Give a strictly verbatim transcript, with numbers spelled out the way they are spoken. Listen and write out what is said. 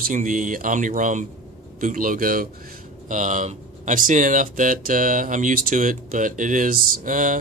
Seeing the OmniROM boot logo. Um, I've seen enough that uh, I'm used to it, but it is uh,